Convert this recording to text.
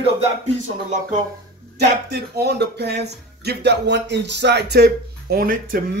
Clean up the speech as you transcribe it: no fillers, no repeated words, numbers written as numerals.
Of that piece on the lapel, dapped it on the pants, give that 1 inch side tape on it to